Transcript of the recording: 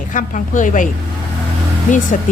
คำพังเพยไว้ มีสติ